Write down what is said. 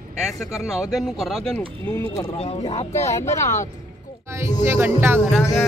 ऐसे करना हो, देनु कर रहा, देनु नू नू कर रहा। यहाँ पे है मेरा हाथ। गाइस ये घंटा घर आ गया।